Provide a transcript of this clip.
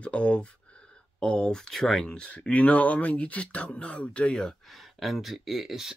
Of trains. You know what I mean? You just don't know, do you? And it's